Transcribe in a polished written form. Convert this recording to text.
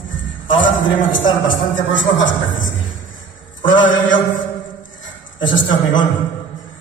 Ahora tendríamos que estar bastante próximos a la superficie. Prueba de ello es este hormigón.